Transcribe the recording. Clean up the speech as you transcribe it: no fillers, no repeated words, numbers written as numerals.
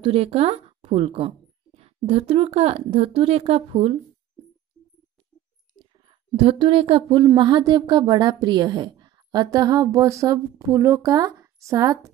धतूरे का फूल को। धतूरे का फूल महादेव का बड़ा प्रिय है, अतः वह सब फूलों का साथ।